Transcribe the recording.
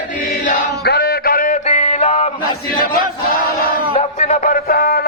ঘরে ঘরে দিলাম। নাসরিন আপার সালাম।